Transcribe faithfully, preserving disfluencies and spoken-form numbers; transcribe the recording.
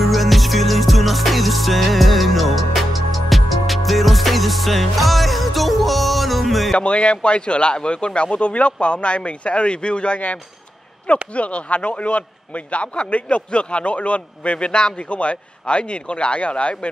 And these feelings do not stay the same, no. They don't stay the same. I don't wanna make Chào mừng anh em quay trở lại với Quân Béo Moto Vlog. Và hôm nay mình sẽ review cho anh em độc dược ở Hà Nội luôn. Mình dám khẳng định độc dược Hà Nội luôn. Về Việt Nam thì không ấy. Đấy, nhìn con gái kìa, đấy, bên.